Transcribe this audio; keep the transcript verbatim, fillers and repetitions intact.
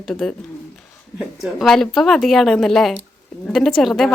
ഇത് വലിപ്പം അധികമാണെന്നല്ലേ? ഇതിന്റെ ചെറുതേ.